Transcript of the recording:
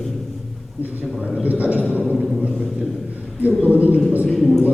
Не совсем правильно. То есть качество должно быть немножко отдельно. И руководитель по среднему.